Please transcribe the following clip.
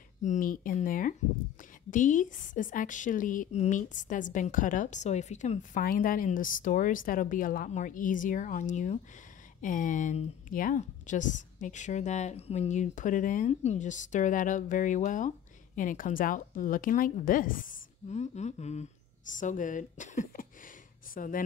Meat in there. These is actually meats that's been cut up, so if you can find that in the stores, that'll be a lot more easier on you. And yeah, just make sure that when you put it in, you just stir that up very well, and it comes out looking like this. So good. So then